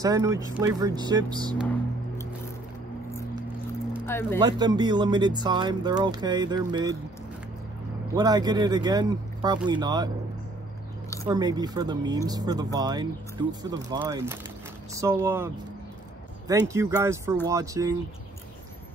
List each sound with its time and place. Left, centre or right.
0.0 s speech: centre
3.9 s vehicle: centre
4.4 s speech: centre
8.1 s speech: centre
11.2 s speech: centre